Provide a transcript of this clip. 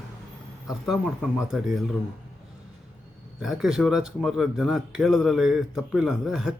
ಅರ್ಥ ಮಾಡ್ಕೊಂಡು ಮಾತಾಡಿ ಎಲ್ಲರೂ. ಯಾಕೆ ಶಿವರಾಜ್ ಕುಮಾರ್ ಜನ ಕೇಳೋದ್ರಲ್ಲಿ ತಪ್ಪಿಲ್ಲ ಅಂದರೆ.